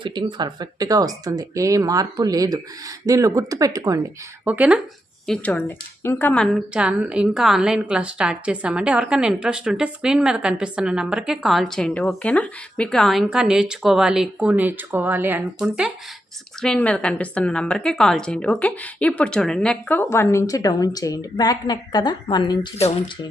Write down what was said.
Fitting పర్ఫెక్ట్గా వస్తుంది, ఏ మార్పు లేదు దీనిలో, గుర్తుపెట్టుకోండి. ఓకేనా? ఇది చూడండి, ఇంకా మన ఛానల్ ఇంకా online class start చేసామంటే ఎవరికైనా ఇంట్రెస్ట్ ఉంటే స్క్రీన్ మీద కనిపిస్తున్న నెంబర్కి కాల్ చేయండి. ఓకేనా? మీకు ఇంకా నేర్చుకోవాలి, ఎక్కువ నేర్చుకోవాలి అనుకుంటే స్క్రీన్ మీద కనిపిస్తున్న నెంబర్కి కాల్ చేయండి. ఓకే, ఇప్పుడు చూడండి, neck 1 inch down చేయండి. బ్యాక్ నెక్ కదా, 1 ఇంచ్ డౌన్ చేయండి.